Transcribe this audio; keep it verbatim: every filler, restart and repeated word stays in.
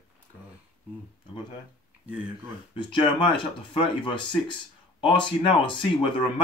Go ahead. Mm. I got that? Yeah, yeah, go ahead. It's Jeremiah chapter thirty, verse six. Ask ye now and see whether a man.